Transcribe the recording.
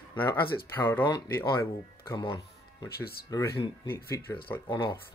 Now as it's powered on, the eye will come on, which is a really neat feature. It's like on off.